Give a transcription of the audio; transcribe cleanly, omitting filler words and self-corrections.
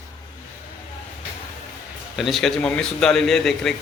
तनिष्काची mummy सुद्धा आलेली आहे देखरेख.